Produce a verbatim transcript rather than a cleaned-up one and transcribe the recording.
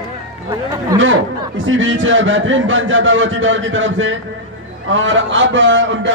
No. इसी बीच बेहतरीन बन जाता हुआ चित्तौड़ की तरफ से और अब उनका।